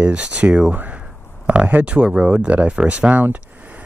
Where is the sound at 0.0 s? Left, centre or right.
Right.